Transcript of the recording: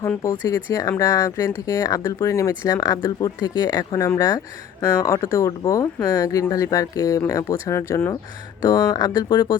এখন পৌঁছে গেছি। আমরা ট্রেন থেকে আব্দুলপুরে নেমেছিলাম। আব্দুলপুর থেকে এখন আমরা অটোতে উঠবো গ্রিন ভ্যালি পার্কে পৌঁছানোর জন্য। তো আব্দুলপুরে।